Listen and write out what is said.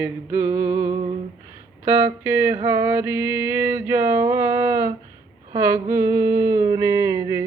দূর, তাকে হারিয়ে যাওয়া ফাগুনের।